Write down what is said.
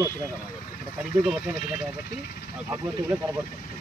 వచ్చినాయి కాబట్టి, ఇక్కడ కంటిన్యూగా వర్షాలు వచ్చినాయి కాబట్టి ఆకుపచ్చ కనబడుతుంది.